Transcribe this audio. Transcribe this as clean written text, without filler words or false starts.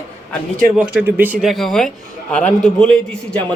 আর নিচের বক্সটা একটু বেশি দেখা হয়। আর আমি তো বলেই দিছি যে আমাদের।